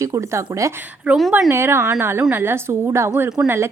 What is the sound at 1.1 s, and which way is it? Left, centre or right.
Speech, centre.